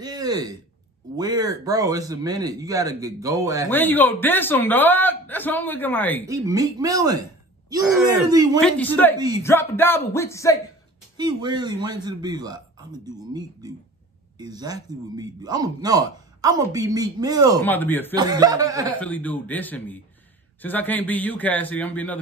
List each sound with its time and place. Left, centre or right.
0.0 s speech: centre
3.7 s a man's voice: centre
6.2 s a man's voice: centre
11.1 s speech: centre
17.6 s a man's voice: centre
18.1 s speech: centre
18.9 s a man's voice: centre